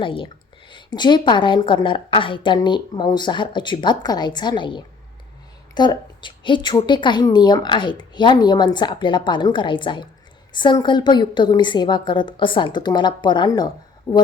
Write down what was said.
नाही आहे. जे पारायण करणार आहे त्यांनी मांसाहार अजिबात करायचा नाही आहे. तर हे छोटे काही नियम आहेत, ह्या नियमांचं आपल्याला पालन करायचं आहे. संकल्पयुक्त तुम्ही सेवा करत असाल तर तुम्हाला परान्न.